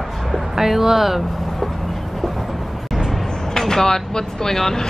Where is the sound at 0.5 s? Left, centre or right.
Centre.